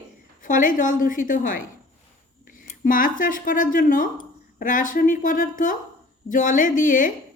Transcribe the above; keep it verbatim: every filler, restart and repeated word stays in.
ফলে জল দূষিত হয়। মাছ চাষ করার জন্য রাসায়নিক পদার্থ জলে দিয়ে।